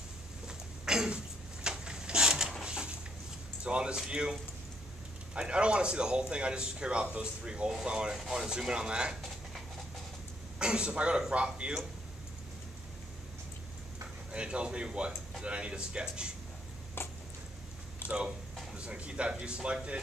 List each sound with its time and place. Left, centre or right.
0.5 s rub: centre
2.6 s a sound: centre
3.6 s speech: centre
10.6 s speech: centre
14.3 s speech: centre
18.0 s a sound: left
18.7 s speech: centre